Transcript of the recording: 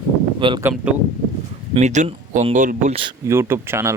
Welcome to Mithun Ongole bulls YouTube channel.